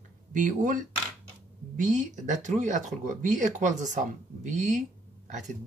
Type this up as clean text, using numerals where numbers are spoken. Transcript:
بيقول B ده true، ادخل جوه B equals sum، B.